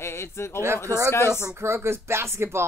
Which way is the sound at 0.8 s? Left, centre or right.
Right.